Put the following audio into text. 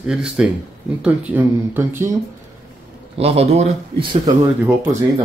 Eles têm um tanquinho, lavadora e secadora de roupas e ainda